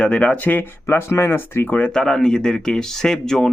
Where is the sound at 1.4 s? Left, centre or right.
Left.